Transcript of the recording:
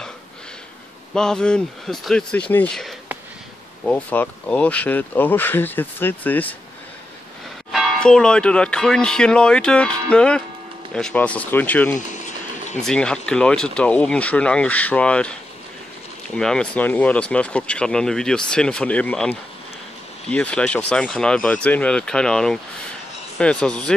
Marvin, es dreht sich nicht. Oh fuck, oh shit, jetzt dreht sich's. So Leute, das Krönchen läutet, ne? Ja, Spaß, das Krönchen in Siegen hat geläutet, da oben schön angestrahlt. Und wir haben jetzt 9 Uhr, das Murph guckt sich gerade noch eine Videoszene von eben an, die ihr vielleicht auf seinem Kanal bald sehen werdet, keine Ahnung. Wenn ihr jetzt also